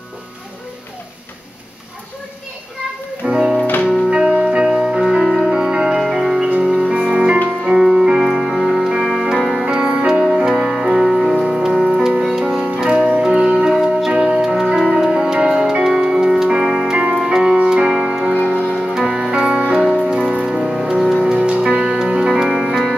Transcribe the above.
(no speech)